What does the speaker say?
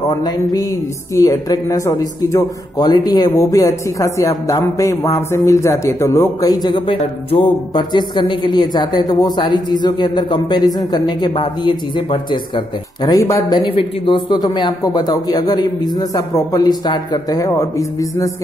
Online भी इसकी अट्रैक्टनेस और इसकी जो क्वालिटी है वो भी अच्छी खासी आप दाम पे वहां से मिल जाती है। तो लोग कई जगह पे जो परचेस करने के लिए जाते हैं तो वो सारी चीजों के अंदर कंपैरिजन करने के बाद ही ये चीजें परचेस करते हैं। रही बात बेनिफिट की दोस्तों, तो मैं आपको बताऊं कि अगर ये बिजनेस आप प्रॉपरली स्टार्ट करते हैं और इस बिजनेस के